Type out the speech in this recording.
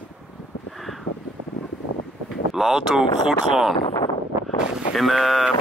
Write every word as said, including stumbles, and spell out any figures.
Laat toe, goed gewoon. In de.